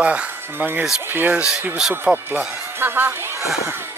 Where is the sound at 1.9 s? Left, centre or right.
Right.